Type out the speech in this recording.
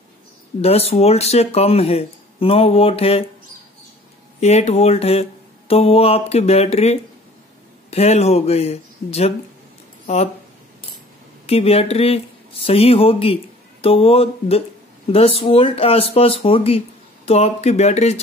10 volt से कम है, 9 volt है, 8 वोल्ट है, तो वो आपकी बैटरी फेल हो गई है। जब आपकी बैटरी सही होगी तो वो 10 वोल्ट आसपास होगी तो आपकी बैटरी।